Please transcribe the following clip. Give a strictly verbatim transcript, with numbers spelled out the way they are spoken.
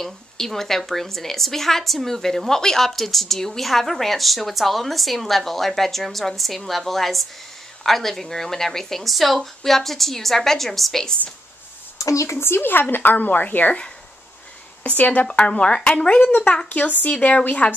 Even without brooms in it. So we had to move it, and what we opted to do, we have a ranch, so it's all on the same level. Our bedrooms are on the same level as our living room and everything. So we opted to use our bedroom space. And you can see we have an armoire here, a stand-up armoire, and right in the back you'll see there we have